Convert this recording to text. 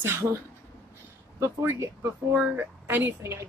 So before anything, I